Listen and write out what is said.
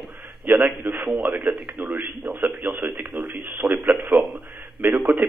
Il y en a qui le font avec la technologie, en s'appuyant sur les technologies, ce sont les plateformes. Mais le côté